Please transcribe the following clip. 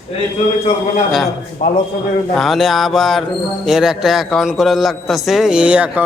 এই ছবি চলবো না, ভালো ছবি। তাহলে আবার এর একটা অ্যাকাউন্ট করে লাগতেছে, এই অ্যাকাউন্ট।